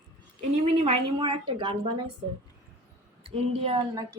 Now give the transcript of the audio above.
Any mini মাইনি মোর একটা গান বানাইছে, ইন্ডিয়ান নাকি।